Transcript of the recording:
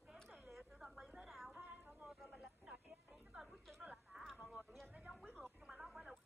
Kém thì liệu sự thật là như thế nào? Hai mọi người, rồi mình là cái này cái tên Quyết Chân nó lạ lạ mọi người, nhìn nó giống Quyết Luật nhưng mà nó không phải là.